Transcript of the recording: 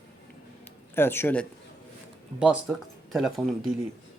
Evet, şöyle bastık. Telefonun dili.